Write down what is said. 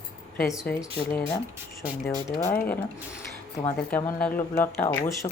Fresh হয়ে চলে এলাম, সন্ধেও দেওয়া হয়ে গেল। তোমাদের কেমন লাগলো ব্লগটা অবশ্য।